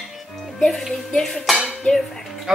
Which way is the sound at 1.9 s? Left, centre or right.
Left.